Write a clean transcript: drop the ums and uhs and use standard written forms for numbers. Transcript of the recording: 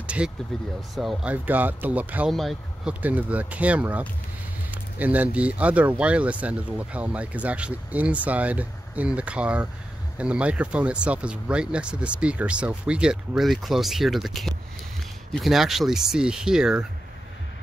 Take the video. So I've got the lapel mic hooked into the camera, and then the other wireless end of the lapel mic is actually inside in the car, and the microphone itself is right next to the speaker. So if we get really close here to the camera, you can actually see here.